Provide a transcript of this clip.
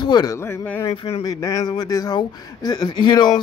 With her. Like, man, I ain't finna be dancing with this hoe. You know what I'm